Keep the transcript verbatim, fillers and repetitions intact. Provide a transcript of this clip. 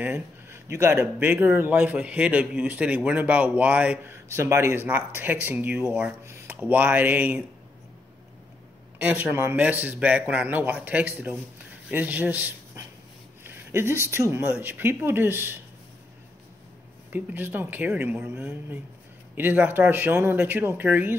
Man. You got a bigger life ahead of you instead of worrying about why somebody is not texting you or why they ain't answering my message back when I know I texted them. It's just, it's just too much. People just, people just don't care anymore, man. I mean, you just gotta start showing them that you don't care either.